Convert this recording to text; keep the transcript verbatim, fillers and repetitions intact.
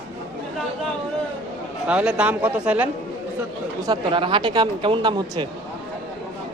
তাহলে দাম কত চাইলেন? পঁচাত্তর। আর হাটে কেমন দাম হচ্ছে?